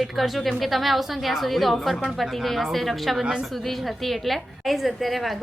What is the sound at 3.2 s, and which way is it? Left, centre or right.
Speech, centre.